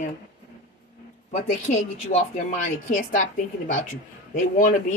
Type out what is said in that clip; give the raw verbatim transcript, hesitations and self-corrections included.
But they can't get you off their mind. They can't stop thinking about you. They want to be